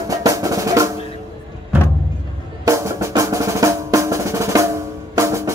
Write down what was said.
(no speech)